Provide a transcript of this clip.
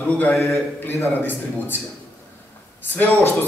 Druga je Plinara distribucija. Sve ovo što